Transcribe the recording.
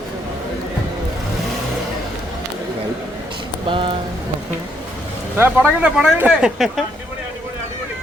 പടകണ്ടേ പടകണ്ടേ.